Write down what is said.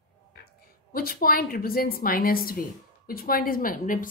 Which point represents minus 3? Which point is